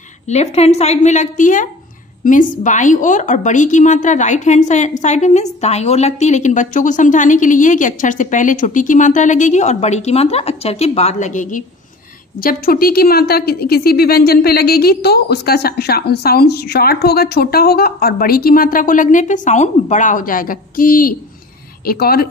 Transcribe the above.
Left hand side में लगती है मीन्स बाईं ओर, और बड़ी की मात्रा right hand side में मीन्स दाईं ओर लगती है। लेकिन बच्चों को समझाने के लिए ये है कि अक्षर से पहले छोटी की मात्रा लगेगी और बड़ी की मात्रा अक्षर के बाद लगेगी। जब छोटी की मात्रा किसी भी व्यंजन पे लगेगी तो उसका साउंड शॉर्ट होगा, छोटा होगा, और बड़ी की मात्रा को लगने पे साउंड बड़ा हो जाएगा। की। एक और।